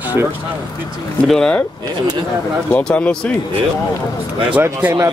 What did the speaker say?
Shit. You doing all right? Yeah, man. Long time no see. Yeah. Glad you came out.